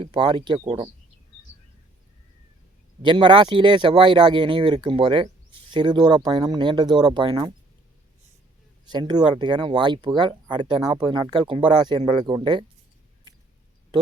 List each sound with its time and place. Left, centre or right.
0.0 s speech: centre
3.0 s speech: centre
8.9 s speech: centre
13.3 s a sound: centre